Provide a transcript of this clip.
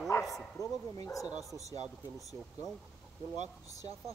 Reforço provavelmente será associado pelo seu cão pelo ato de se afastar.